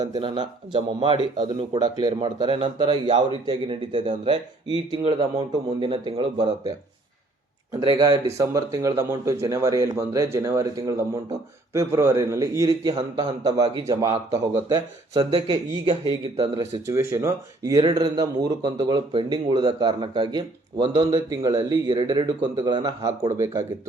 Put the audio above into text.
ಕಂತಿನ ಹಣ ಜಮಾ ಮಾಡಿ ಅದನ್ನು ಕೂಡ ಕ್ಲಿಯರ್ ಮಾಡ್ತಾರೆ. ನಂತರ ಯಾವ ರೀತಿಯಾಗಿ ನಡೀತದೆ ಅಂದರೆ, ಈ ತಿಂಗಳದ ಅಮೌಂಟು ಮುಂದಿನ ತಿಂಗಳು ಬರುತ್ತೆ. ಅಂದರೆ ಈಗ ಡಿಸೆಂಬರ್ ತಿಂಗಳದ ಅಮೌಂಟು ಜನವರಿಯಲ್ಲಿ ಬಂದರೆ, ಜನವರಿ ತಿಂಗಳದ ಅಮೌಂಟು ಫೆಬ್ರವರಿನಲ್ಲಿ, ಈ ರೀತಿ ಹಂತ ಹಂತವಾಗಿ ಜಮಾ ಆಗ್ತಾ ಹೋಗುತ್ತೆ. ಸದ್ಯಕ್ಕೆ ಈಗ ಹೇಗಿತ್ತಂದರೆ ಸಿಚುವೇಶನು, 2ರಿಂದ 3 ಕಂತುಗಳು ಪೆಂಡಿಂಗ್ ಉಳಿದ ಕಾರಣಕ್ಕಾಗಿ ಒಂದೊಂದೇ ತಿಂಗಳಲ್ಲಿ ಎರಡೆರಡು ಕಂತುಗಳನ್ನು ಹಾಕೊಡ್ಬೇಕಾಗಿತ್ತು.